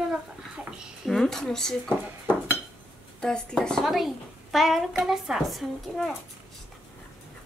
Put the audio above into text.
だから、はい。うん、楽しいから。大好きだし。まだいっぱいあるからさ、3キロやつでした。